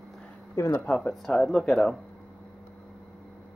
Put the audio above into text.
Even the puppet's tired. Look at her.